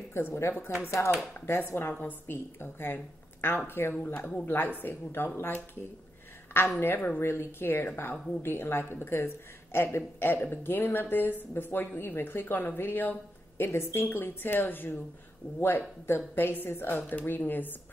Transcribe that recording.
Because whatever comes out, that's what I'm going to speak, okay? I don't care who likes it, who don't like it. I never really cared about who didn't like it, because at the beginning of this, before you even click on the video, it distinctly tells you what the basis of the reading is.